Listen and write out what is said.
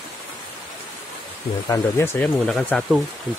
Nah, tandonnya saya menggunakan satu.